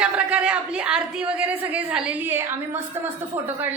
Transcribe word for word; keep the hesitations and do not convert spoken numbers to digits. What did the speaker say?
अशा प्रकारे आपली आरती वगैरे सगळे झालेली आहे. आम्ही मस्त मस्त फोटो काढले.